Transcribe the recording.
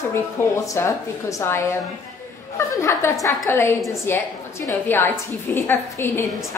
A reporter, because I haven't had that accolade as yet, but you know, the ITV have been in touch.